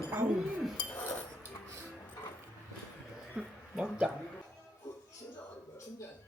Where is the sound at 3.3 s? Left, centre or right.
Centre.